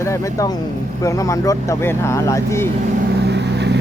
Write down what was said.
ได้ไม่ต้องเปลืองน้ำมันรถตะเวนหาหลายที่